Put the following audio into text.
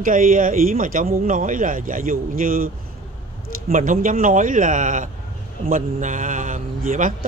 Cái ý mà cháu muốn nói là giả dụ như mình không dám nói là mình gì bác.